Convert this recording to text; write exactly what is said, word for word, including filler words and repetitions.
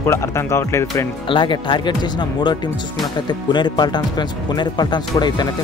కూడా అర్థం కావట్లేదు ఫ్రెండ్స్. అలాగే టార్గెట్ చేసిన మూడో టీం చూసుకున్నట్లయితే పునేరి పల్టాన్స్ ఫ్రెండ్స్. పునేరి పల్టాన్స్ కూడా ఇతనైతే.